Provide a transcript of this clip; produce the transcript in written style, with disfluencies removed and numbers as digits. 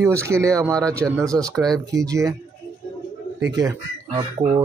उसके लिए हमारा चैनल सब्सक्राइब कीजिए, ठीक है। आपको।